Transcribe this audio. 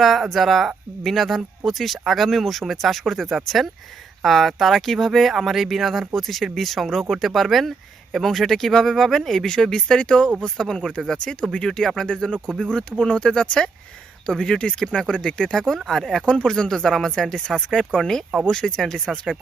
যারা বিনা ধান 25 আগামী মৌসুমে চাষ করতে চাচ্ছেন, তারা কিভাবে আমার এই বিনা ধান 25-এর বীজ সংগ্রহ করতে পারবেন এবং সেটা কিভাবে পাবেন এই বিষয়ে বিস্তারিত উপস্থাপন করতে যাচ্ছি। তো ভিডিওটি আপনাদের জন্য খুবই গুরুত্বপূর্ণ হতে যাচ্ছে, তো ভিডিওটি স্কিপ না করে দেখতে থাকুন। আর এখন পর্যন্ত যারা আমার চ্যানেলটি সাবস্ক্রাইব করেনি, অবশ্যই চ্যানেলটি সাবস্ক্রাইব।